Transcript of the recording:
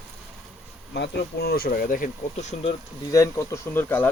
মাত্র 1500 টাকা। দেখেন কত সুন্দর ডিজাইন, কত সুন্দর কালার।